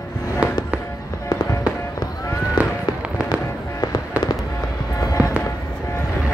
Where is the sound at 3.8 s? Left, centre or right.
Left.